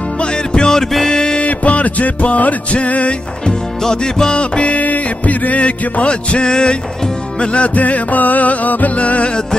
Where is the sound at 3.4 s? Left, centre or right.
Centre.